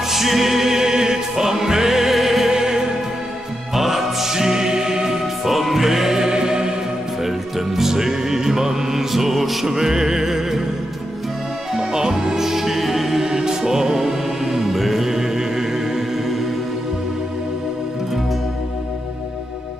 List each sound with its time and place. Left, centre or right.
0.1 s music: centre
2.5 s music: centre
7.2 s music: centre
11.7 s music: centre
13.2 s music: centre